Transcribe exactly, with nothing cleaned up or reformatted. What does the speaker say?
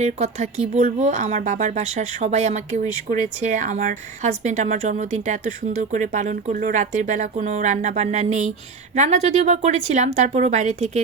কথা কি বলবো, আমার বাবার বাসার সবাই আমাকে উইশ করেছে। আমার হাজব্যান্ড আমার জন্মদিনটা এত সুন্দর করে পালন করলো। রাতের বেলা কোনো রান্না বান্না নেই, রান্না যদিও বা করেছিলাম, তারপরও বাইরে থেকে।